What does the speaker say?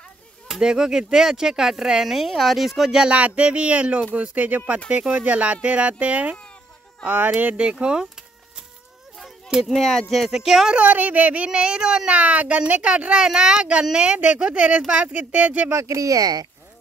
देखो कितने अच्छे कट रहे हैं नहीं, और इसको जलाते भी हैं लोग, उसके जो पत्ते को जलाते रहते हैं। और ये देखो कितने अच्छे से। क्यों रो रही बेबी? नहीं रोना, गन्ने कट रहा है ना, गन्ने। देखो तेरे पास कितने अच्छे बकरी है।